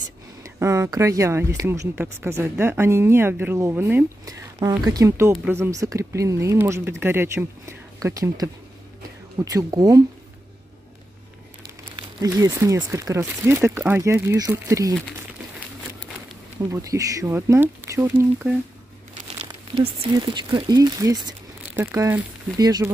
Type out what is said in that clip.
Края, если можно так сказать, да, они не оверлованы, каким-то образом закреплены, может быть, горячим каким-то утюгом. Есть несколько расцветок, а я вижу три. Вот еще одна черненькая расцветочка. И есть такая бежевая.